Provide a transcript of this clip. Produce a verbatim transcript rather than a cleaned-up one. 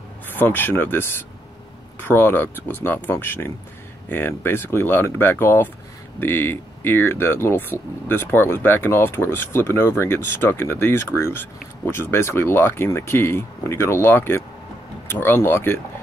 Function of this product was not functioning, and basically allowed it to back off. The ear, the little, this part was backing off to where it was flipping over and getting stuck into these grooves, which is basically locking the key. When you go to lock it or unlock it,